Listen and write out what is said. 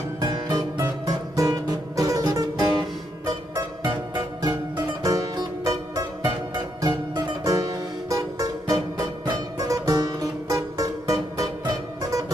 (no speech)